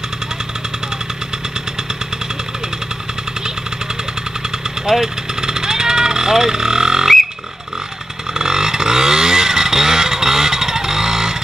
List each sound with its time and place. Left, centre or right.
5.0 s vehicle: centre
8.4 s vehicle: centre